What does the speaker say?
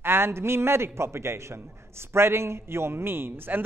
And memetic propagation, spreading your memes. And